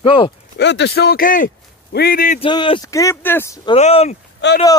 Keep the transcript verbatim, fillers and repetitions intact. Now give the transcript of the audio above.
Go. They're still okay. We need to escape this. Run. Oh no.